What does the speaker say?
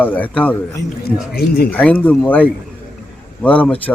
எத்தனாவது? 5 முறை முதலமைச்சர்.